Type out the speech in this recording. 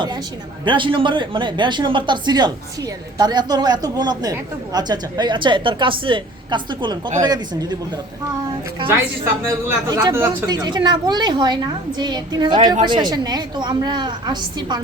82 নম্বর। 82 নম্বরে, মানে 82 নম্বর তার সিরিয়াল। সিরিয়াল। তার এত এত বোন আপনার? এত বোন। আচ্ছা আচ্ছা, এই আচ্ছা, তার কাছে কাজ তো করলেন, কত টাকা দিচ্ছেন যদি বলতেন আপনি? যাই দিচ্ছে আপনি এগুলো এত জানতে যাচ্ছেন এটা বলতে কেন? এটা না বললেই হয় না যে 3000 টাকা করে সেশন নেয়, তো আমরা আসছি।